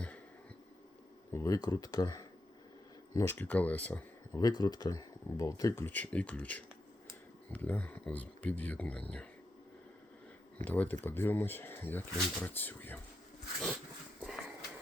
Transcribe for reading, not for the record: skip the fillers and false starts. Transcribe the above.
Викрутка, ножки колеса, викрутка, болти, ключ і ключ для під'єднання. Давайте подивимось, як він працює.